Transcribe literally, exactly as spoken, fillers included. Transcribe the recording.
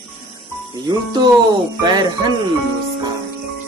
यूं तो पैरहन उसका।